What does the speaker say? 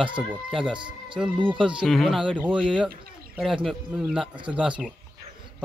گژھ ژٕ وۄنۍ، کیٛاہ گژھ؟ ژٕ لوٗکھ حظ چھِ وَنان أڑۍ ہُہ یہِ، کَریکھ مےٚ، نہ، ژٕ گژھ وۄنۍ۔